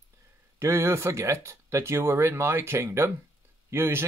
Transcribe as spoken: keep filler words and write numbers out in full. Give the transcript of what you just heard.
Do you forget that you were in my kingdom, using